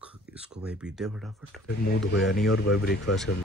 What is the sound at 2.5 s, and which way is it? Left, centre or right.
Speech, left.